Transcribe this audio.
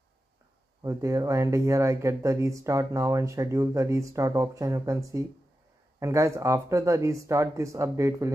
Over there, and here I get the restart now and schedule the restart option, you can see. And guys, after the restart, this update will